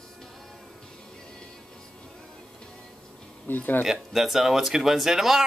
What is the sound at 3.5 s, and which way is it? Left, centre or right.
Speech, left.